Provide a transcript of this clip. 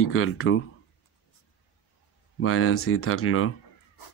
Equal to minus E থাকলো।